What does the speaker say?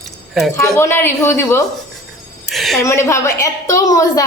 হ্যাঁ। খাবো না, রিভিউ দিব। তার মানে ভাবো এত মজা।